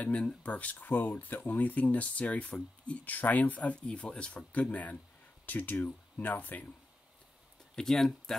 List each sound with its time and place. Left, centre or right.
0.0 s speech: left
7.7 s speech: centre